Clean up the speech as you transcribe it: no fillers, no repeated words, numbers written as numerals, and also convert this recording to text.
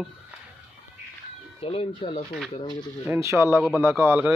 چلو انشاءاللہ فون کراں گے تے فیر۔ انشاءاللہ کوئی بندہ کال کرے۔